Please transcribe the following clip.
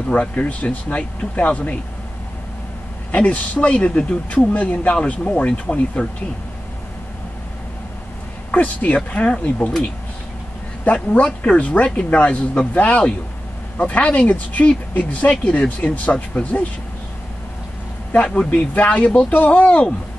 Rutgers since 2008 and is slated to do $2 million more in 2013. Christie apparently believes that Rutgers recognizes the value of having its chief executives in such positions. That would be valuable to whom?